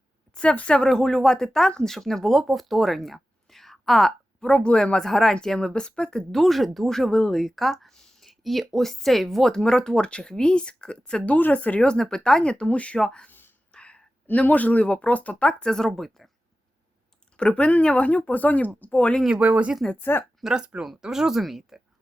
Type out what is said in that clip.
Це все врегулювати так, щоб не було повторення. А проблема з гарантіями безпеки дуже-дуже велика. І ось цей ввод миротворчих військ — це дуже серйозне питання, тому що неможливо просто так це зробити. Припинення вогню по лінії бойового зіткнення — це розплюнути, ви ж розумієте.